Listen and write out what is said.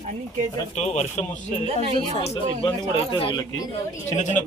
Correct, వర్షం వస్తే ఇబ్బంది కూడా అవుతుంది వీళ్ళకి. చిన్న చిన్న.